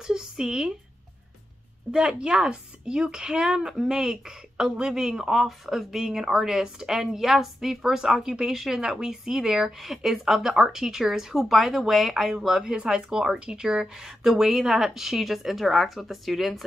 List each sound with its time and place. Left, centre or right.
0.0 s speech: centre
1.9 s a woman's voice: centre